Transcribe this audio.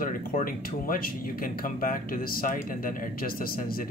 Recording too much, you can come back to this site and then adjust the sensitivity.